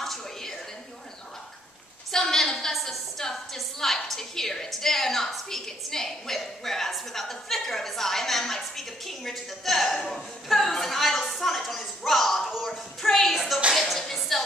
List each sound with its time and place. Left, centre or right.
0.0 s a sound: centre
2.1 s a woman's voice: centre
13.7 s music: centre